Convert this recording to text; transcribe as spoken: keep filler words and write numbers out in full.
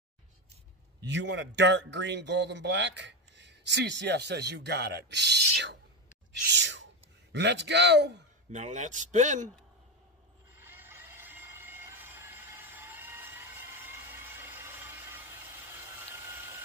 You want a dark green, gold, and black? C C F says you got it. Let's go. Now let's spin.